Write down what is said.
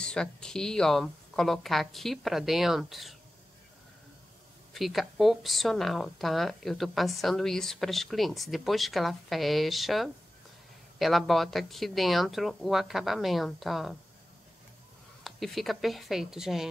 Isso aqui, ó, colocar aqui pra dentro, fica opcional, tá? Eu tô passando isso pras clientes. Depois que ela fecha, ela bota aqui dentro o acabamento, ó. E fica perfeito, gente.